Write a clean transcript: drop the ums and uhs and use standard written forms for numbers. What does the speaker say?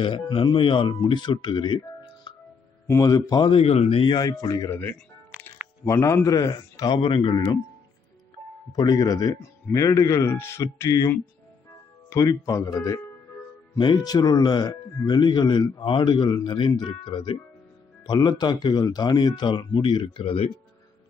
நன்மையால் முடிசூட்டுகிறீர். உமது பாதைகள் நெய்யாய் பொழிகிறது. வனாந்திர தாபரங்களிலும் பொழிகிறது. மேடுகள் சுற்றியும் பூரிப்பாகிறது. மேய்ச்சலுள்ள வெளிகளில் ஆடுகள் நிறைந்திருக்கிறது. பள்ளத்தாக்குகள் தானியத்தால் மூடியிருக்கிறது.